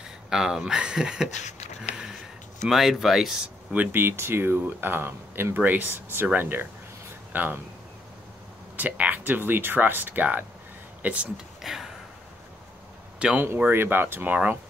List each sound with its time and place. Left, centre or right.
0.3 s speech: centre
2.6 s speech: centre
3.7 s speech: right
8.7 s speech: centre
11.6 s a sound: centre
13.2 s speech: centre
13.6 s speech: right